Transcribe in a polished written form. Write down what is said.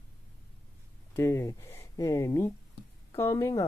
で、3日目が